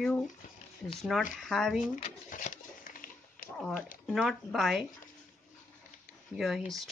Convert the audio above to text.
You is not having or not by your history.